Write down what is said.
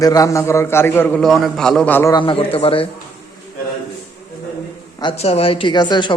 রান্না করার কারিগরগুলো অনেক ভালো ভালো রান্না করতে পারে। আচ্ছা ভাই, ঠিক আছে।